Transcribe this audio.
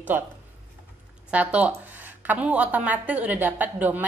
Berikut. Satu, kamu otomatis udah dapat domain.